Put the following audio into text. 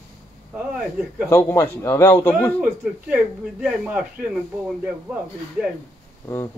Hai de cap. Sau cu mașină? Avea autobuz? Nu știu ce, vedeai mașină pe undeva, vedeai.